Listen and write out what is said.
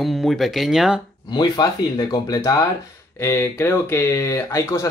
Muy pequeña, muy fácil de completar. Creo que hay cosas